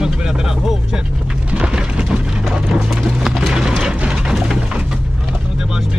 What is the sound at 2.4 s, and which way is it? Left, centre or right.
Clip-clop, centre.